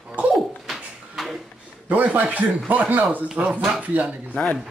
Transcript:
Cool. Don't invite me to nothing else. It's a wrap for y'all niggas. Nah.